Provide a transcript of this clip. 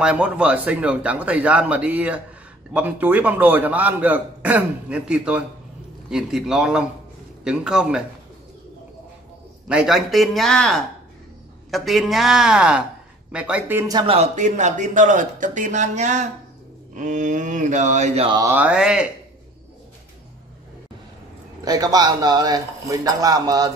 Mai mốt vợ sinh rồi chẳng có thời gian mà đi băm chuối băm đồ cho nó ăn được. Nên thịt thôi. Nhìn thịt ngon lắm, trứng không này. Này cho anh tin nhá, cho tin nhá. Mẹ có anh tin xem nào, tin là tin đâu rồi, cho tin ăn nhá. Ừ, rồi giỏi. Đây các bạn này, mình đang làm.